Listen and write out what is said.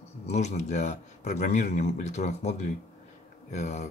Нужно для программирования электронных модулей.